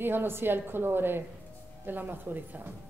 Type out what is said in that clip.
Dicono sia il colore della maturità.